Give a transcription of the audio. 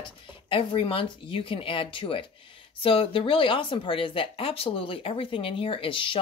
Every month you can add to it. So the really awesome part is that absolutely everything in here is shelf.